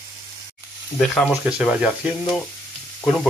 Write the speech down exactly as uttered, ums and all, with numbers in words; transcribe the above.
Dejamos que se vaya haciendo con un